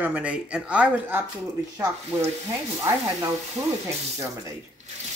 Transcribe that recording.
Germany, and I was absolutely shocked where it came from. I had no clue it came from Germany.